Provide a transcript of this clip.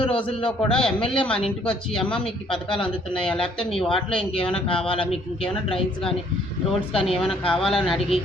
రోజుల్లో కూడా ఎమ్మెల్యే మన ఇంటికి వచ్చి, అమ్మ మీకు ఈ పథకాలు అందుతున్నాయా, లేకపోతే మీ వార్డులో ఇంకేమైనా కావాలా, మీకు ఇంకేమైనా డ్రైన్స్ కానీ రోడ్స్ కానీ ఏమైనా కావాలని అడిగి.